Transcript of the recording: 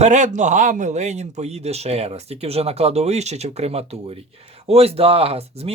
Вперед ногами Ленін поїде ще раз, тільки вже на кладовище чи в крематорій. Ось Дагас, зміна.